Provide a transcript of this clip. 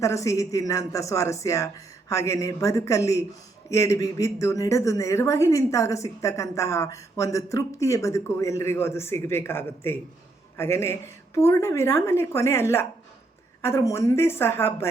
ಸಿಹಿ ತಿನ್ನೋಂಥ ಸ್ವಾರಸ್ಯ. ಹಾಗೆಯೇ ಬದುಕಲ್ಲಿ ಎಡವಿ ಬಿದ್ದು ನಡೆದು ನೇರವಾಗಿ ನಿಂತಾಗ ಸಿಗ್ತಕ್ಕಂತಹ ಒಂದು ತೃಪ್ತಿಯ ಬದುಕು ಎಲ್ರಿಗೂ ಅದು ಸಿಗಬೇಕಾಗುತ್ತೆ. ಹಾಗೆಯೇ ಪೂರ್ಣ ವಿರಾಮನೇ ಕೊನೆ ಅಲ್ಲ, ಅದ್ರ ಮುಂದೆ ಸಹ.